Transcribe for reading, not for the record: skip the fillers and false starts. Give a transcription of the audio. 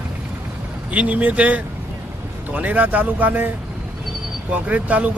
એ નિમિત્તે ધાનેરા તાલુકાને કાંકરેજ તાલુકા.